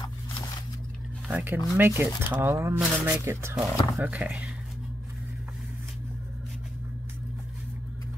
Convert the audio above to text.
If I can make it tall, I'm going to make it tall. Okay.